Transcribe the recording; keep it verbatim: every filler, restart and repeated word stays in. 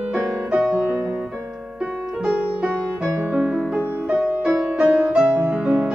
(no speech)